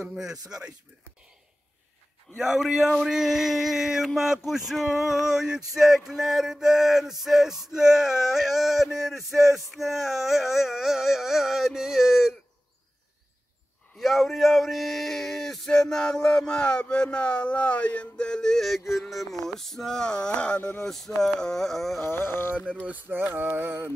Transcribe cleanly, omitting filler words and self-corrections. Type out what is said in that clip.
Sigara içme. Yavru yavru kuşu yükseklerden seslenir, seslenir. Yavru yavru sen ağlama ben ağlayayım, deli gönlüm uslanır, uslanır, uslanır.